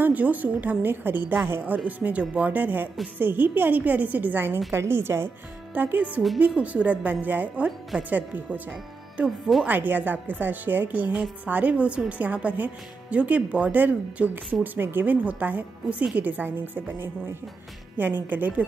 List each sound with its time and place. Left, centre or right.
0.0 s a woman's voice: right
9.2 s speech: centre